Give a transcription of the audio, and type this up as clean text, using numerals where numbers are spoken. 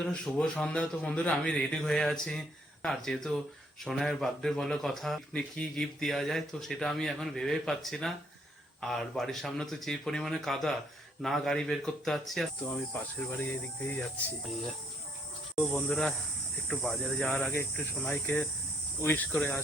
শুভ সন্ধ্যা। তো বন্ধুরা, আমি রেডি হয়ে আছি। আর যেহেতু সোনাইয়ের বার্থডে বলে কথা, কি গিফট দেওয়া যায় তো সেটা আমি এখন ভেবেই পাচ্ছি না। আর বাড়ির সামনে তো যে পরিমাণে কাদা, না গাড়ি বের করতে পারছি। তো আমি পাশের বাড়ি এদিক দিয়েই যাচ্ছি। তো বন্ধুরা, একটু বাজারে যাওয়ার আগে একটু সোনাইকে উইশ করে।